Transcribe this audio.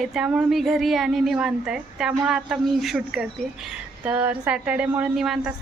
त्यामुळं मी घरी आणि निवांत आहे, त्यामुळं आता मी शूट करते. तर सॅटर्डेमुळे निवांत.